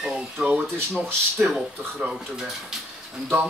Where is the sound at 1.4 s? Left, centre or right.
Centre.